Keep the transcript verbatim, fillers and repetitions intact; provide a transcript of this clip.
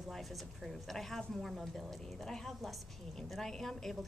Life is improved, that I have more mobility, that I have less pain, that I am able to